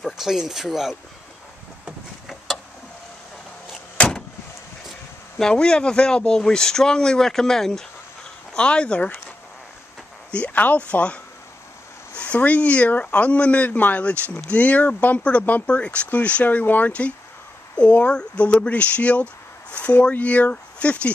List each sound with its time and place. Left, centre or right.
0.0 s speech: centre
1.9 s a sound: centre
5.4 s speech: centre
10.3 s speech: left
12.2 s speech: left